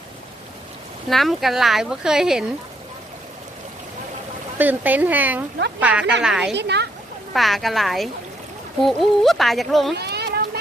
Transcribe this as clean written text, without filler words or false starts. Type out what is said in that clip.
น้ำกันหลายบ่เคยเห็น ตื่นเต้นแฮงป่ากันหลาย ป่ากันหลาย หูอู้ป่าอยากลง